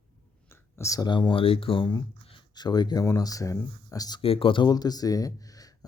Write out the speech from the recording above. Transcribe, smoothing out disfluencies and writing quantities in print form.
আসসালামু আলাইকুম, সবাই কেমন আছেন? আজকে কথা বলতেছি।